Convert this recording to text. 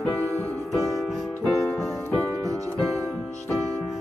か永遠の愛を形にして。